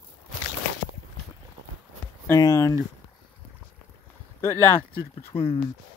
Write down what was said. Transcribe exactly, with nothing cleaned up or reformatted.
And it lasted between